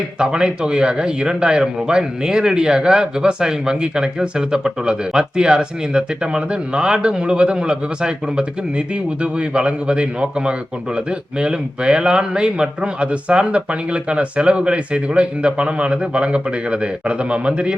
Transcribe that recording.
தவணை தொகையாக 2000 ரூபாய் நேரடியாக விவசாயிகளின் வங்கி கணக்கில் செலுத்தப்பட்டுள்ளது. மத்திய அரசின் இந்த திட்டமானது நாடு முழுவதும் உள்ள விவசாய குடும்பத்துக்கு நிதி உதவி வழங்குவதை நோக்கமாக கொண்டுள்ளது. மேலும் வேளாண்மை மற்றும் அது சார்ந்த பணிகளுக்கான செலவுகளை செய்து கொள்ள இந்த பணமானது வழங்கப்படுகிறது. பிரதம மந்திரியின்